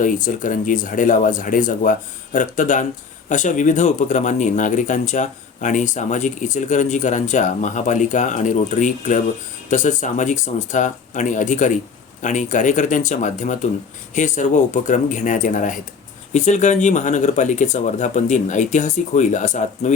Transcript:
इचलकरंजी झाडे लावा झाडे जगवा, रक्तदान अशा विविध उपक्रमांनी नागरिकांच्या आणि सामाजिक इचलकरंजीकरांच्या, महापालिका आणि रोटरी क्लब तसंच सामाजिक संस्था आणि अधिकारी आणि कार्यकर्त्यांच्या माध्यमातून हे सर्व उपक्रम घेण्यात येणार आहेत. इचलकरंजी महानगरपालिकेचा वर्धापन दिन ऐतिहासिक होईल असा आत्मविश्वास.